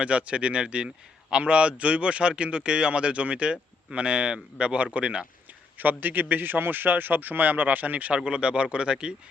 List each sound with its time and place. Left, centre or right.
0.0 s a man's voice: right
5.7 s a man's voice: right
8.1 s a man's voice: right